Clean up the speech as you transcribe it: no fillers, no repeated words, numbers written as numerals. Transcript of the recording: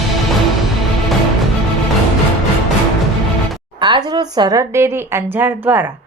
આજરોજ સરહદ ડેરી અંજાર દ્વારા.